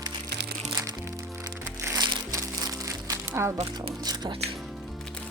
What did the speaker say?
Al bakalım, çıkart.